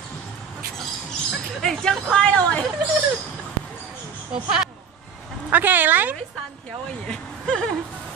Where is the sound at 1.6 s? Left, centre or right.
Centre.